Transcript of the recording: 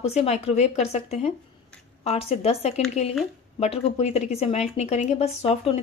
उसे माइक्रोवेव कर सकते हैं 8 से 10 सेकंड के लिए। बटर को पूरी तरीके से मेल्ट नहीं करेंगे, बस सॉफ्ट होने।